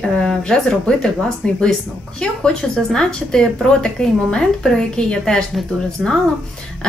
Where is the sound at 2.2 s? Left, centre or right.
Centre.